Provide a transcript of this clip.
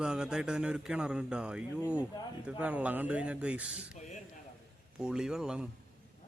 ഭാഗത്തായിട്ട് തന്നെ ഒരു കിണറുണ്ടാ. അയ്യോ, ഇത് വെള്ളം കണ്ടു കഴിഞ്ഞാൽ ഗൈസ് പൊളി വെള്ളമാണ്.